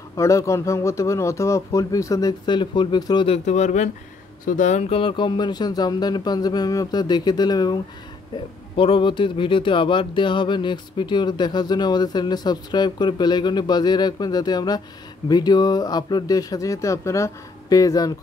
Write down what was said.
Order confirm করতে পারেন, অথবা ফুল পিকচার দেখতে চাইলে ফুল পিকচারও দেখতে পারবেন। সো দারুণ কালার কম্বিনেশন জামদানি পাঞ্জাবি আমি আপনাদের দেখিয়ে দিলাম এবং পরবর্তী ভিডিওতে আবার দেওয়া হবে। নেক্সট ভিডিও দেখার জন্য আমাদের চ্যানেলে সাবস্ক্রাইব করে বেল আইকনটি বাজিয়ে রাখবেন, যাতে আমরা ভিডিও আপলোড দেওয়ার সাথে সাথে আপনারা পেয়ে যান।